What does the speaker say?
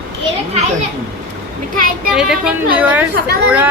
এই দেখুন ভিউয়ার্স, ওরা।